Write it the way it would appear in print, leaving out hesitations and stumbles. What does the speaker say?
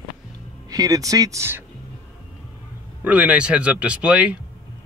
Heated seats. Really nice heads-up display.